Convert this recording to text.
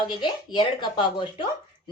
ಶಾವಿಗೆಗೆ 2 cup ಆಗುವಷ್ಟು.